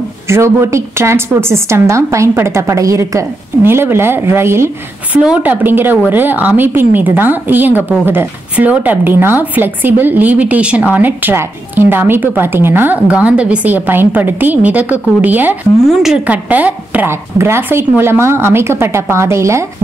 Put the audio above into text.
Robotic transport system தான் பயன்படுத்தப்பட இருக்கு. நிலவுல ரயில் ஃப்ளோட் அப்படிங்கிற ஒரு அமைப்பின் மீது தான் இயங்க போகுது. ஃப்ளோட் அப்படின்னா flexible levitation on a track. இந்த அமைப்பு பார்த்தீங்கன்னா காந்த விசையை பயன்படுத்தி மிதக்கக்கூடிய 3 கட்ட ட்ராக். கிராஃபைட் மூலமா அமைக்கப்பட்ட பாதையில